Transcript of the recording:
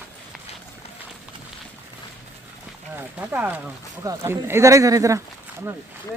కాకా, ఒక इधर इधर इधर. అన్నది.